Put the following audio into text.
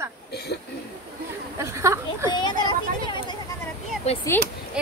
Estoy yendo a la cita y me estoy sacando la tierra. Pues sí.